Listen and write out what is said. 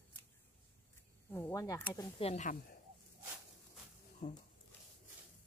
หมูอ้วนอยากให้เพื่อนๆทำ